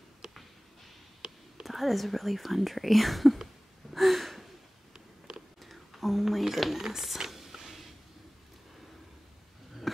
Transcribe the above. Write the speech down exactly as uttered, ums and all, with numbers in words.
That is a really fun tree. Oh my goodness.